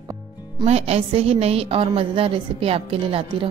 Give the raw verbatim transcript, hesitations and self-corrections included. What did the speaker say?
मैं ऐसे ही नई और मज़ेदार रेसिपी आपके लिए लाती रहूँ।